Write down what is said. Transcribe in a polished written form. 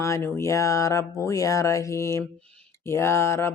യാ റബ്ബു യാ റഹീം യാ.